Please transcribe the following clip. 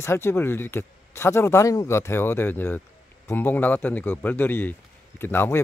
살집을 이렇게 찾으러 다니는 것 같아요. 어디 이제 분봉 나갔던 그 벌들이 이렇게 나무에.